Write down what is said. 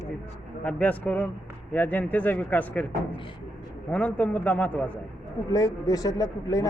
अभ्यास करून या जनतेचा विकास करते, म्हणून तो मुद्दा महत्त्वाचा आहे. कुठल्याही देशातल्या कुठल्याही.